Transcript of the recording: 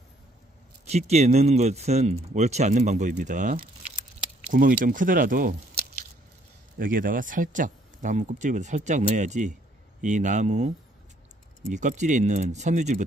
깊게 넣는 것은 옳지 않는 방법입니다. 구멍이 좀 크더라도 여기에다가 살짝 나무 껍질보다 살짝 넣어야지 이 나무 이 껍질에 있는 섬유질부터.